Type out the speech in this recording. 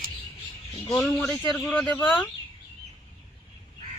গোলমরিচের গুঁড়ো দেব।